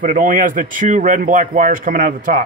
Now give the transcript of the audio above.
But it only has the two red and black wires coming out of the top.